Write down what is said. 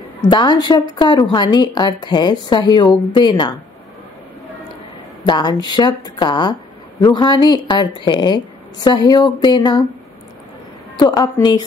दान शब्द का रूहानी अर्थ है सहयोग देना। दान शब्द का रूहानी अर्थ है सहयोग देना। तो अपनी